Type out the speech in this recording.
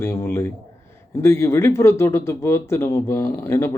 இல்லை. இன்றைக்கு வெளிப்புற தோட்டத்தை பார்த்து நம்ம என்ன.